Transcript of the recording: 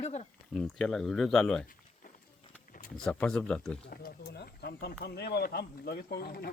केला व्हिडिओ चालू आहे, सपासप जातोय. थांब थांब थांब, नाही बाबा थांब, लगेच पळू.